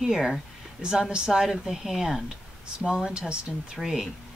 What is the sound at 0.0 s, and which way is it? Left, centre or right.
A woman's voice, centre.